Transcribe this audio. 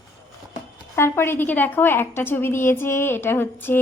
তারপর এদিকে দেখো একটা ছবি দিয়েছে, এটা হচ্ছে।